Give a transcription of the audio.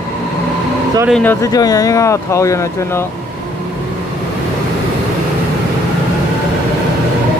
左069元一号桃园的圈喽。